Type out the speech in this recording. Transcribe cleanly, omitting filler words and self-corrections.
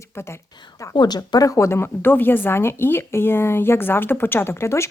Петель. Отже, переходимо до в'язання і, як завжди, початок рядочка.